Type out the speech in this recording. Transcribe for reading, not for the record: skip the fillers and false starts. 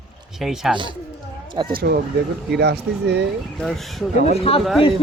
সেই স্বাদ। এত সব দেখুন কিরা আসতেছে দর্শক। আমার।